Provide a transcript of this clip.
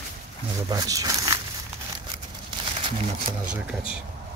No zobaczcie. Nie ma co narzekać.